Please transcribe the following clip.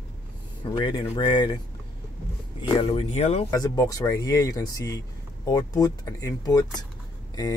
Red in red, yellow in yellow. As a box right here, you can see output and input.